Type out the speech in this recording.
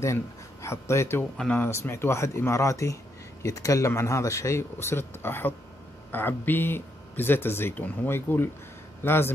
بعدين حطيته، أنا سمعت واحد إماراتي يتكلم عن هذا الشيء وصرت أحط أعبيه بزيت الزيتون. هو يقول لازم.